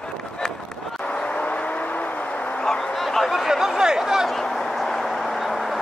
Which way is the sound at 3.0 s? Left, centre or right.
Centre.